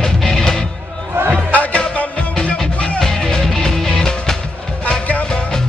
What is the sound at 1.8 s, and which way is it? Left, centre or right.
Music, left.